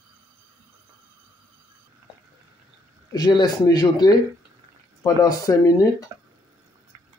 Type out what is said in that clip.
Je laisse mijoter pendant 5 minutes.